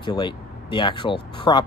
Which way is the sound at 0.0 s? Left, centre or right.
Centre.